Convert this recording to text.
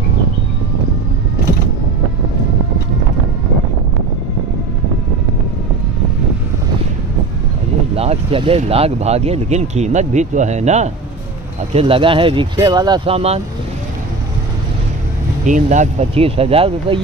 अरे लाख चले लाख भागे, लेकिन कीमत भी तो है ना। अच्छा लगा है रिक्शे वाला सामान, 3,25,000 रुपये।